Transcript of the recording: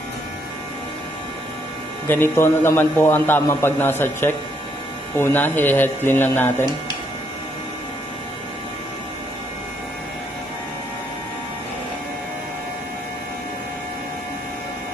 Ganito na naman po ang tamang pag-nozzle check. Una, i-head clean lang natin.